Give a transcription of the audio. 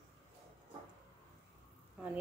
Onion.